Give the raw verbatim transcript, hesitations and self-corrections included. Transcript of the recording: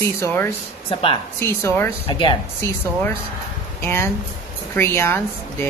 Scissors. Isa pa. Scissors. Again. Scissors and crayons.